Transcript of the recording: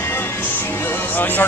Oh, he's